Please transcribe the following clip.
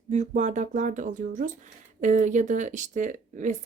Büyük bardaklar da alıyoruz. Ya da işte vesaire.